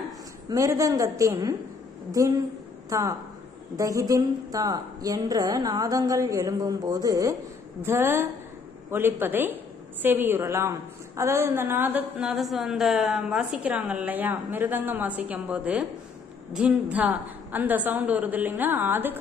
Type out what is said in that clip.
மிருதங்கத்தின் தின் தா தகிதின் தா என்ற நாதங்கள் எழும்பும் போது த ஒலிப்பதை செவியுறலாம். அதாவது இந்த நாத அந்த வாசிக்கிறாங்க இல்லையா, மிருதங்கம் வாசிக்கும் போது தின் தா அந்த சவுண்ட் வருது இல்லைங்களா, அதுக்கு.